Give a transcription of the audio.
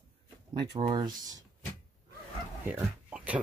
My drawers. Here. Can